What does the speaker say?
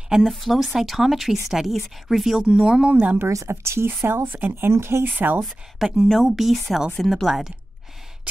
And the flow cytometry studies revealed normal numbers of T cells and NK cells, but no B cells in the blood.